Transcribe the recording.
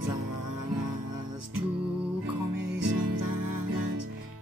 Two comes manzanas.